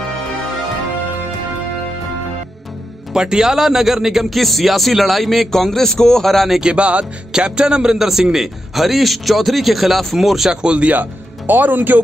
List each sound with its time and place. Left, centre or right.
3.1 s a man's voice: centre
6.6 s speech: right
7.3 s a man's voice: centre
10.5 s speech: right
10.9 s speech: right